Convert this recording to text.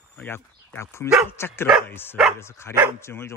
약품이 살짝 들어가 있어요. 그래서 가려움증을 좀.